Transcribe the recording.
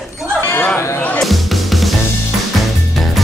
Right.